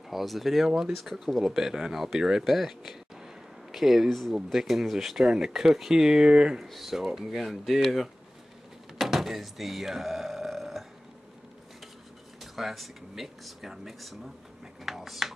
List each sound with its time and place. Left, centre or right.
0.1 s speech: centre
6.6 s speech: centre
8.9 s a sound: centre
12.4 s speech: centre